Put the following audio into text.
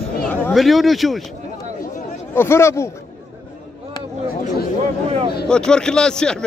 مليون وجوج. وفر أبوك. وتبارك الله السي أحمد.